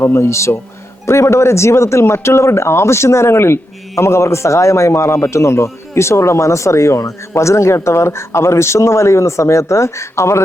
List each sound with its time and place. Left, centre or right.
0.0 s speech: left